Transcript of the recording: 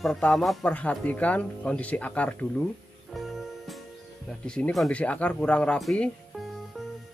Pertama, perhatikan kondisi akar dulu. Nah, di sini kondisi akar kurang rapi.